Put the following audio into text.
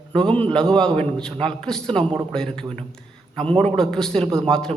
நுகம் லகுவாக வேண்டும் என்று சொன்னால் கிறிஸ்து நம்மோடு கூட இருக்க வேண்டும். நம்மோடு கூட கிறிஸ்து இருப்பது மாத்திரம்.